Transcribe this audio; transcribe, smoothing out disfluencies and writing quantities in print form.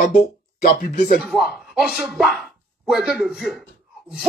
Gbagbo qui a publié cette. On se bat pour aider le vieux.